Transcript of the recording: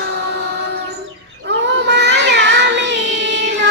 ও মায়ামিন।